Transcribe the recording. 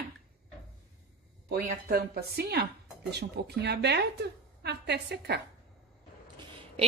Põe a tampa assim, ó, deixa um pouquinho aberto até secar.